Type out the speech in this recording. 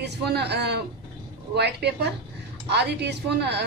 Teaspoon white pepper, आधी teaspoon.